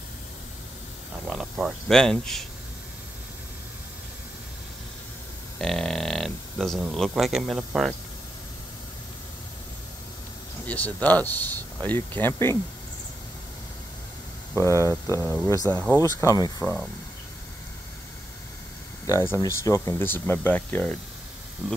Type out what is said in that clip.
I'm on a park bench, and doesn't it look like I'm in a park? Yes, it does. Are you camping? But where's that hose coming from? Guys, I'm just joking. This is my backyard. Look.